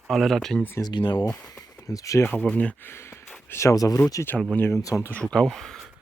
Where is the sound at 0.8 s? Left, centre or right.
Left.